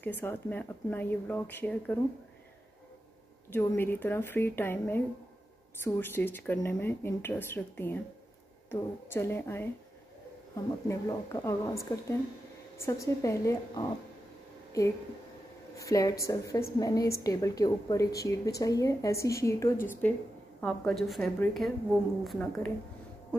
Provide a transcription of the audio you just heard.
के साथ मैं अपना ये व्लॉग शेयर करूं, जो मेरी तरह फ्री टाइम में सूट स्टिच करने में इंटरेस्ट रखती हैं। तो चलें आए हम अपने व्लॉग का आगाज़ करते हैं। सबसे पहले आप एक फ्लैट सरफेस, मैंने इस टेबल के ऊपर एक शीट बिछाई है, ऐसी शीट हो जिस पे आपका जो फैब्रिक है वो मूव ना करे।